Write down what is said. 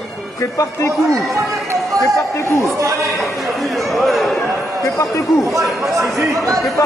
Prépare tes coups. Prépare tes coups. Prépare tes coups. Prépare.